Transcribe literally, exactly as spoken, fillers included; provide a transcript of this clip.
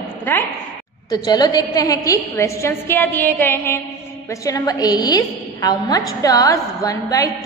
Right? तो चलो देखते हैं कि क्वेश्चंस क्या दिए गए हैं। Question number A is how much does one by